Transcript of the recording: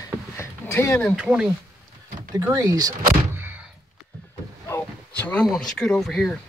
10 and 20 degrees. Oh, so I'm going to scoot over here.